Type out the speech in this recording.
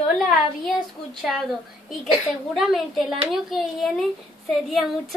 Yo la había escuchado y que seguramente el año que viene sería mucho.